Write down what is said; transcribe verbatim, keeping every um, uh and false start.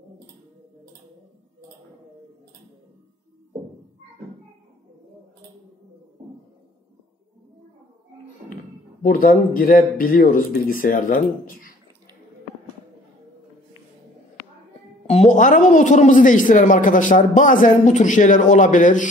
Buradan girebiliyoruz bilgisayardan. Mo- araba motorumuzu değiştirelim arkadaşlar. Bazen bu tür şeyler olabilir.